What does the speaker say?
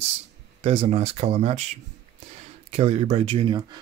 There's a nice color match. Kelly Oubre Jr.